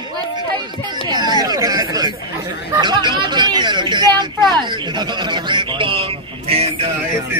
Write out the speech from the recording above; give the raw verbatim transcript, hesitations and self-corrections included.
Let's pay attention. I mean, down front. Of a rap song, and uh, it's,